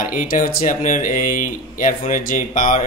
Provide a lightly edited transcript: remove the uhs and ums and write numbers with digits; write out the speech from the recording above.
আর এইটা হচ্ছে আপনার এই ইয়ারফোনের যে পাওয়ার।